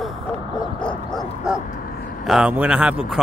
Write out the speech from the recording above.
We're gonna have a